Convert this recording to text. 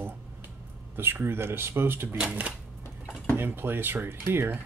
The screw that is supposed to be in place right here.